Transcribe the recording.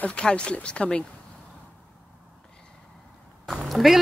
of cowslips coming.